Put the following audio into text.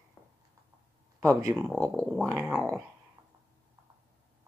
PUBG Mobile, wow.